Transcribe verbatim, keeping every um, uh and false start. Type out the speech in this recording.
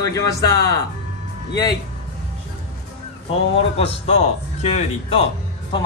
届きました。イエイ。トウモロコシとキュウリとトマ